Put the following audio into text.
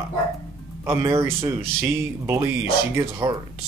a Mary Sue. She bleeds. She gets hurt.